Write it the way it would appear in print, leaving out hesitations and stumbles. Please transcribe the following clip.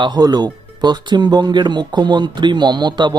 হল পশ্চিমবঙ্গের মুখ্যমন্ত্রী মমতা।